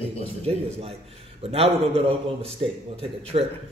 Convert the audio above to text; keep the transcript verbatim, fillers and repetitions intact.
West Virginia is like. But now we're gonna go to Oklahoma State. We're gonna take a trip.